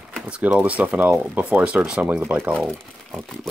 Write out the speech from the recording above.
Let's get all this stuff, and before I start assembling the bike, I'll